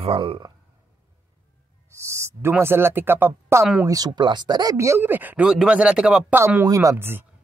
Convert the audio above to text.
L. Demwazèl la te kapab pa mouri sou plas. Tande byen wi, demwazèl la te kapab pa mouri, m ap di.